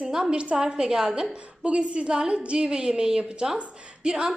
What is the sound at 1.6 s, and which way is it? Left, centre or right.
Speech, right.